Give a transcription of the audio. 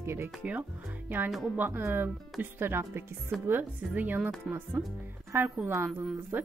Gerekiyor. Yani o üst taraftaki sıvı sizi yanıltmasın. Her kullandığınızda.